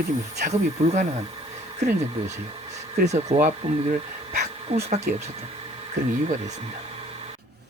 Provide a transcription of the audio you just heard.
작업이 불가능한 그런 정도였어요. 그래서 고압 분무기를 바꿀 수밖에 없었던 그런 이유가 됐습니다.